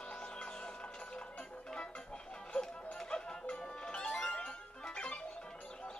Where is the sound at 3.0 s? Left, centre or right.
Left.